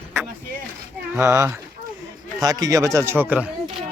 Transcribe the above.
હા, થાકી ગયા બચારા છોકરા.